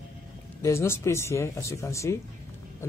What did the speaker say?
There's no space here, as you can see.